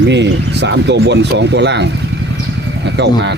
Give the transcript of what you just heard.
มีสามตัวบนสองตัวล่าง 95